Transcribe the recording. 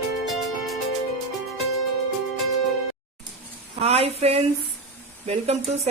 Hi friends, welcome to.